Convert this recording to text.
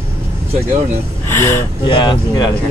Should I go or no? Yeah. Yeah, get out of here.